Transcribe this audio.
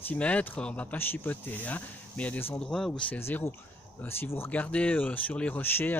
cm, on va pas chipoter, hein, mais il y a des endroits où c'est zéro. Si vous regardez sur les rochers,